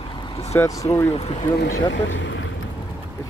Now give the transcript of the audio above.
The sad story of the German Shepherd. If